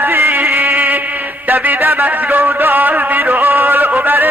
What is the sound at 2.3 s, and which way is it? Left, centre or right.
A man's voice, right.